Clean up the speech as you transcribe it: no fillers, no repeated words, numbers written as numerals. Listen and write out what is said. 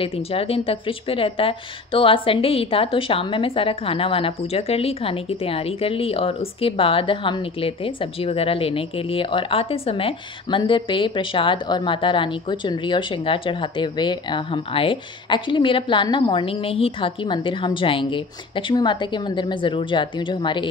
3-4 दिन तक फ्रिज पे रहता है। तो आज संडे ही था, तो शाम में मैं सारा खाना वाना पूजा कर ली, खाने की तैयारी कर ली और उसके बाद हम निकले थे सब्जी वगैरह लेने के लिए। और आते समय मंदिर पे प्रसाद और माता रानी को चुनरी और श्रृंगार चढ़ाते हुए हम आए। एक्चुअली मेरा प्लान ना मॉर्निंग में ही था कि मंदिर हम जाएंगे, लक्ष्मी माता के मंदिर में ज़रूर जाती हूँ जो हमारे।